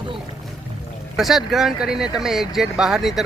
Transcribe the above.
પ્રસાદ ગ્રહણ કરીને તમે એક્ઝેક્ટ બહારની તરફ.